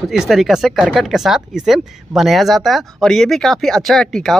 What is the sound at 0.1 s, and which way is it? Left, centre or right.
Speech, centre.